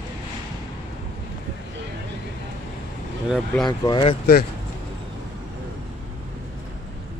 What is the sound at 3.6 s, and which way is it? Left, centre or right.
Speech, centre.